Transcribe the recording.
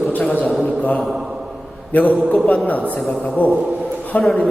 도착하지 않으니까 내가 헛것 받나 생각하고 하나님의.